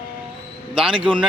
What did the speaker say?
దానికి ఉన్న.